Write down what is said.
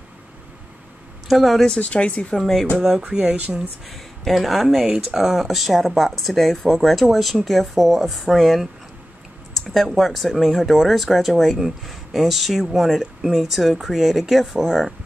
Hello, this is Tracy from Made with Love Creations, and I made a shadow box today for a graduation gift for a friend that works with me. Her daughter is graduating, and she wanted me to create a gift for her.